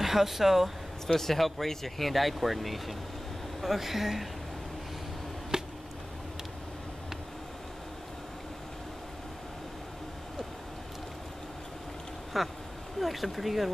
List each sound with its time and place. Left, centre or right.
0.0 s speech: centre
1.0 s speech: centre
5.5 s a sound: right
12.3 s speech: centre